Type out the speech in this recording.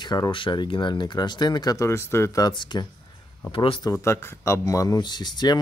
Хорошие оригинальные кронштейны, которые стоят адски, а просто вот так обмануть систему.